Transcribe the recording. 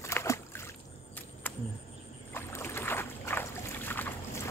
(no speech)